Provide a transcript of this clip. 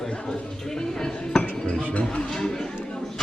Czekajcie.